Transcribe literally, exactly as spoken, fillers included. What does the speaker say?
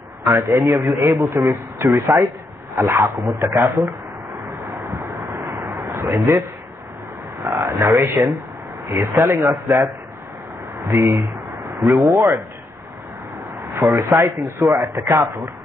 Aren't any of you able to, re- to recite Al-Hakum At-Takathur? So in this uh, narration, he is telling us that the reward for reciting Surah At-Takathur.